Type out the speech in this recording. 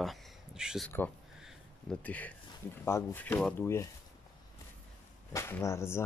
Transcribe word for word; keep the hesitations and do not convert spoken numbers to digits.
Wszystko do tych bagów się ładuje. Proszę bardzo.